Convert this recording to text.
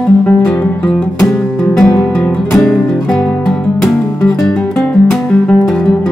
(no speech)